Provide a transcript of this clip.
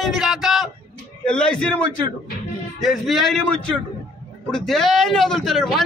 కాక ఎల్ఐసిని ముంచిండు, ఎస్బీఐని ముంచిండు, ఇప్పుడు దేన్ని వదులుతలేడు.